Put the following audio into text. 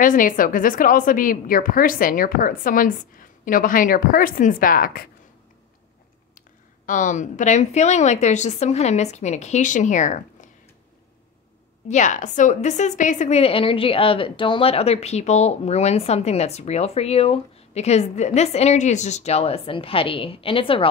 Resonates though, because this could also be your person, someone's, you know, behind your person's back. But I'm feeling like there's just some kind of miscommunication here. Yeah, so this is basically the energy of don't let other people ruin something that's real for you, because this energy is just jealous and petty, and it's irrelevant.